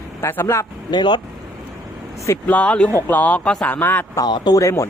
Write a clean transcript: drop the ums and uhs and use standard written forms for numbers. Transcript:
แต่สำหรับในรถ 10 ล้อหรือ 6 ล้อก็สามารถต่อตู้ได้หมด